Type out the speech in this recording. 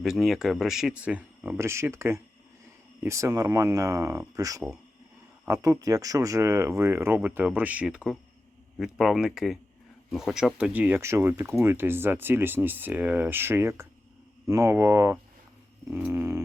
Без ніякої обрешітки, і все нормально пішло. А тут, якщо вже ви робите обрешітку, відправники, ну хоча б тоді, якщо ви піклуєтесь за цілісність шийок.